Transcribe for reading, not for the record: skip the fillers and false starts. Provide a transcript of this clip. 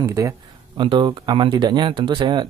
Gitu ya. Untuk aman tidaknya tentu saya